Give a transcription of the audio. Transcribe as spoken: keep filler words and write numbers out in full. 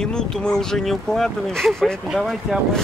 Минуту мы уже не укладываемся, поэтому давайте.